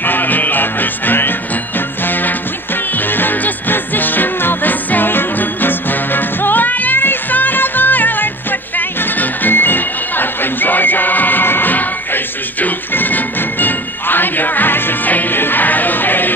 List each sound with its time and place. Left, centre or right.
0.0 s music: left